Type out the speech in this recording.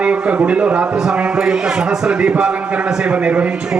యొక్క గుడిలో రాత్రి సమయంలో యొక్క సహస్ర దీపాలంకరణ సేవ నిర్వహించుకుంటారు.